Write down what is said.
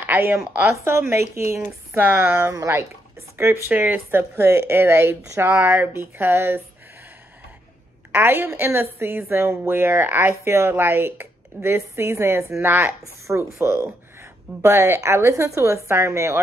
I am also making some like scriptures to put in a jar because I am in a season where I feel like this season is not fruitful. But I listened to a sermon, or